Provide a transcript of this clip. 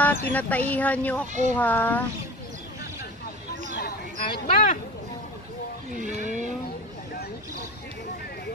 Tinataihan niyo ako ha. Kahit ba? Ano?